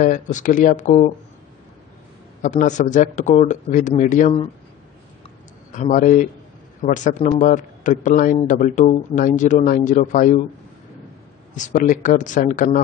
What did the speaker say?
है। उसके लिए आपको अपना subject code with medium हमारे व्हाट्सएप नंबर 9992290905 इस पर लिखकर सेंड करना।